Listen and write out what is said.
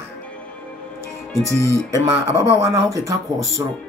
Nti ɛma ababaawa no ahokeka kɔɔ soro.